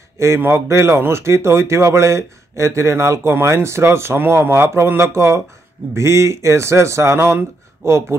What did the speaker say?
ଏହି ମକଡ୍ରିଲ୍ ଅନୁଷ୍ଠିତ ହୋଇଥିବା ବେଳେ ଏଥିରେ ନାଲକୋ ମାଇନ୍ସର ସମୂହ ମହାପ୍ରବନ୍ଧକ VSS ଆନନ୍ଦ ଓ।